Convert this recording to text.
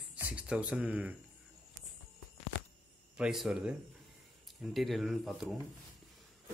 6000 price வருது. இன்டீரியர்னு பார்த்துருவோம்.